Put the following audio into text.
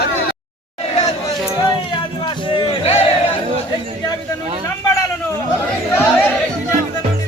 జై ఆదివాసీ! ఎస్టీ జాబితా నుండి లంబాడాలను, ఎస్టీ జాబితా నుండి.